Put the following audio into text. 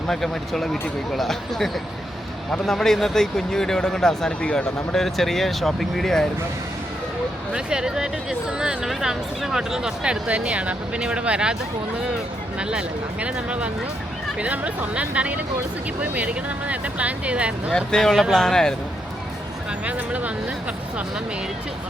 സ്വർണ്ണമൊക്കെ മേടിച്ചോളാം, വീട്ടിൽ പോയിക്കോളാം. അപ്പം നമ്മുടെ ഇന്നത്തെ ഈ കുഞ്ഞു വീഡിയോ ഇവിടെ കൊണ്ട് അവസാനിപ്പിക്കുക കേട്ടോ. നമ്മുടെ ഒരു ചെറിയ ഷോപ്പിംഗ് വീഡിയോ ആയിരുന്നു. നമ്മൾ ചെറുതായിട്ട് ജസ്റ്റ് ഒന്ന് നമ്മൾ താമസിക്കുന്ന ഹോട്ടലിന് തൊട്ടടുത്ത് തന്നെയാണ്. അപ്പം പിന്നെ ഇവിടെ വരാതെ പോകുന്നത് നല്ലതല്ലല്ലോ. അങ്ങനെ നമ്മൾ വന്നു. പിന്നെ നമ്മൾ സ്വർണ്ണം എന്താണെങ്കിലും ഗോൾഡ് പോയി മേടിക്കണം നമ്മൾ നേരത്തെ പ്ലാൻ ചെയ്തായിരുന്നു. നേരത്തെയുള്ള പ്ലാനായിരുന്നു. അപ്പം അങ്ങനെ നമ്മൾ വന്ന് കുറച്ച് സ്വർണം മേടിച്ചു.